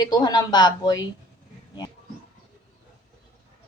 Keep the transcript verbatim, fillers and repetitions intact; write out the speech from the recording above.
Prituhan ng baboy. Yan.